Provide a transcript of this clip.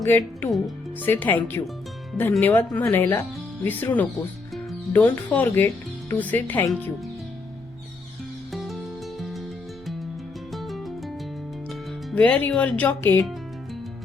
Forget to say thank you. धन्यवाद म्हणायला विसरू नकोस. Don't forget to say thank you. Wear your jacket.